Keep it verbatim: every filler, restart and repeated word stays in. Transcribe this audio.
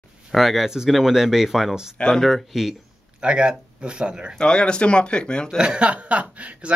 All right, guys, who's gonna win the N B A Finals? Adam. Thunder, Heat. I got the Thunder. Oh, I gotta steal my pick, man. What the hell? Because